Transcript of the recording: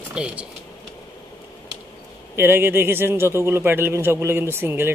এই যে এর আগে দেখেছেন যতগুলো প্যাডেল পিন সবগুলো কিন্তু সিঙ্গেল।